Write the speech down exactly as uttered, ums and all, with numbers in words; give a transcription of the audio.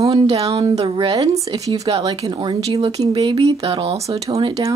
Tone down the reds. If you've got like an orangey looking baby, that'll also tone it down.